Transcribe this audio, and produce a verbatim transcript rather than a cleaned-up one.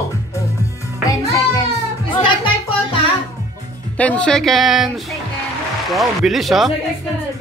ten seconds. It's not my fault, ah. ten seconds. Wow, ang bilis ha.